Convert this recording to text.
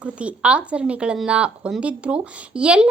ಸಂಸ್ಕೃತಿ ಆಚರಣೆಗಳನ್ನು ಹೊಂದಿದ್ರೂ ಎಲ್ಲ.